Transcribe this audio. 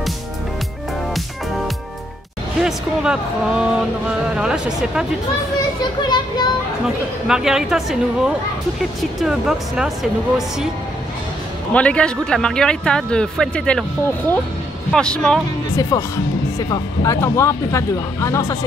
Qu'est-ce qu'on va prendre? Alors là, je sais pas du tout. Moi, je veux le chocolat blanc. Donc, margarita, c'est nouveau. Toutes les petites boxes là, c'est nouveau aussi. Bon les gars, je goûte la margarita de Fuente del Rojo. Franchement, c'est fort. C'est fort. Attends, bois un peu, pas deux. Hein. Ah non, ça c'est